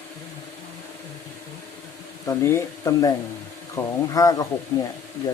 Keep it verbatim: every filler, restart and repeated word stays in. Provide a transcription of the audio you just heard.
ตอนนี้ตำแหน่งของ ห้า กับ หก เนี่ย